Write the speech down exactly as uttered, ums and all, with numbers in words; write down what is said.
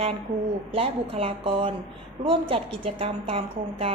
การครูและบุคลากร ร่วมจัดกิจกรรมตามโครงการ